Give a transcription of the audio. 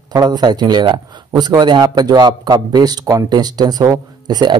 थोड़ा सा सर्चिंग ले रहा है। उसके बाद यहाँ पर जो आपका बेस्ट कॉन्टेस्टेंस हो, जैसे।